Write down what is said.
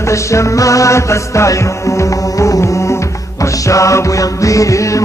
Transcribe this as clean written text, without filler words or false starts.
الشمات تستعير، والشعب يمضي.